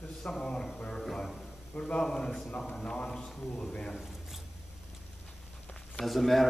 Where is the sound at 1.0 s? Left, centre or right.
Centre.